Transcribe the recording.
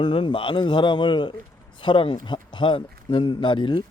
오늘은 많은 사람을 사랑하는 날일.